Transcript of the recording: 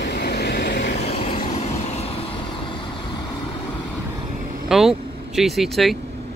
Oh, GC2.